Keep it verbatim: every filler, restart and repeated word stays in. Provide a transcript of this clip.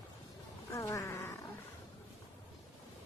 Oh wow.